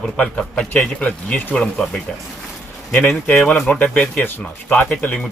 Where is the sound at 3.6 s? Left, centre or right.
Centre.